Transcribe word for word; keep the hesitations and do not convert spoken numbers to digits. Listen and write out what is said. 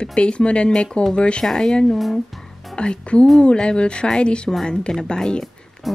Paste mo, then may cover siya. Ayan, oh. Ay, cool. I will try this one. Gonna buy it.